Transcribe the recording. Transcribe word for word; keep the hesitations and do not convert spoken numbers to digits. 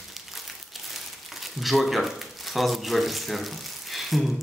Джокер. Сразу Джокер сверху.